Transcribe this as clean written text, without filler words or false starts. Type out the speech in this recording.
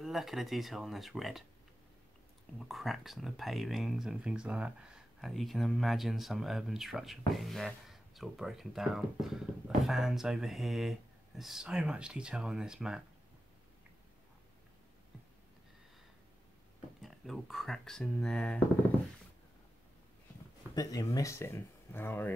Look at the detail on this red. All the cracks in the pavings and things like that. You can imagine some urban structure being there. It's all broken down. The fans over here. There's so much detail on this map. Yeah, little cracks in there. Bit you're missing, and I